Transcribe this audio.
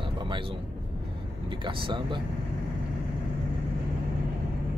Mais um bicaçamba.